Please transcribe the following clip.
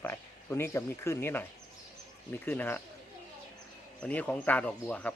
ไปตัวนี้จะมีคลื่นนิดหน่อย มีคลื่นนะฮะ วันนี้ของตาดอกบัวครับ